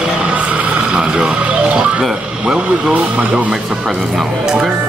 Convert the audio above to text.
My girl. Look, where we go, my girl makes her presence known, okay?